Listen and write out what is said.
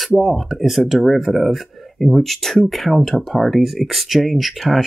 Swap is a derivative in which two counterparties exchange cash